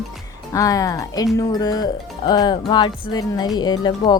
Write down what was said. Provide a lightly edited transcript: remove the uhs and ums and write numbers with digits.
800 watts വരുന്ന.